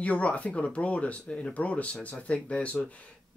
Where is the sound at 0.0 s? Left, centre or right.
Centre.